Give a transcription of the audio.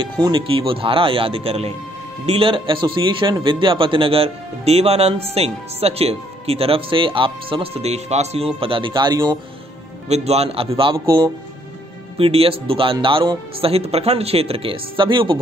खून की वो धारा याद कर लें। डीलर एसोसिएशन विद्यापति नगर देवानंद सिंह सचिव की तरफ से आप समस्त देशवासियों, पदाधिकारियों, विद्वान अभिभावकों, पीडीएस दुकानदारों सहित प्रखंड क्षेत्र के सभी।